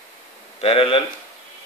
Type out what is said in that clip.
Parallel.